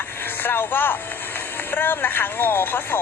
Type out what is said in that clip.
เราก็ เริ่มนะคะงอข้อศ